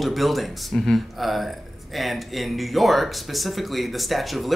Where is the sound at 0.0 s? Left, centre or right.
Centre.